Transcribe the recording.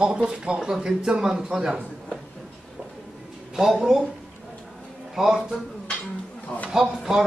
Тоглох тоглоом тэмцээн маань болохоор яах вэ? Тог руу тоортон тог тоор.